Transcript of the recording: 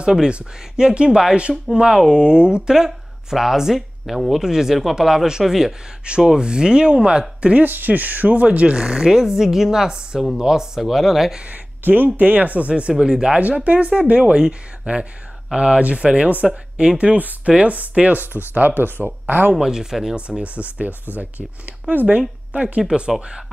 Sobre isso. E aqui embaixo, uma outra frase, né, um outro dizer com a palavra chovia. Chovia uma triste chuva de resignação. Nossa, agora, né? Quem tem essa sensibilidade já percebeu aí, né, a diferença entre os três textos, tá, pessoal? Há uma diferença nesses textos aqui. Pois bem, tá aqui, pessoal.